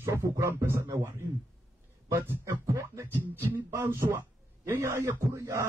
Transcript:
Sɔfo kora mpɛ sɛ mɛware, but ɛkɔ na kyinkyini ba nso a, yɛn yɛ ayɛ koro yɛ.